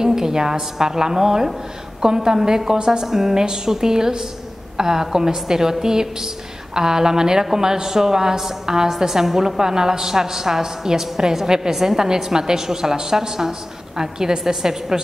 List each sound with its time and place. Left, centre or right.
0.0 s a woman's voice: centre
3.1 s a woman's voice: centre